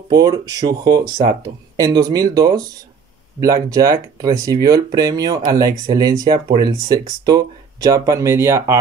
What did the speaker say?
Por Shujo Sato. En 2002, Black Jack recibió el premio a la excelencia por el sexto Japan Media.